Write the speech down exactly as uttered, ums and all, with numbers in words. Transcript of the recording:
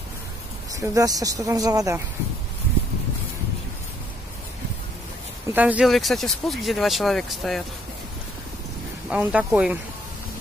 Если удастся, что там за вода. Там сделали, кстати, спуск, где два человека стоят. А он такой.